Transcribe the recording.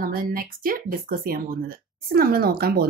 നമ്മൾ next discuss ചെയ്യാൻ പോകുന്നത്. നെക്സ്റ്റ് നമ്മൾ നോക്കാൻ പോകുന്നത്.